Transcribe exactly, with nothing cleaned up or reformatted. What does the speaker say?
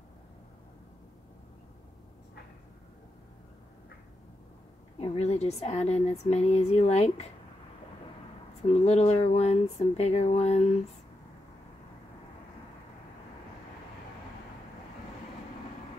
You really just add in as many as you like. Some littler ones, some bigger ones.